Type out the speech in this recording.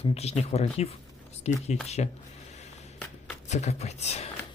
Внутрішніх ворогів, скільки їх ще. Це капець.